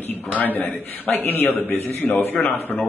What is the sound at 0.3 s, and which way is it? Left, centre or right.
A man's voice, left.